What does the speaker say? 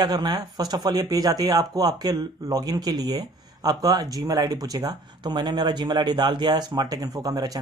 क्या करना है, first of all ये पेज आती है आपको आपके लॉगिन के लिए आपका जीमेल आईडी पूछेगा। तो मैंने मेरा जीमेल आईडी डाल दिया है, smart take info का मेरा चैनल।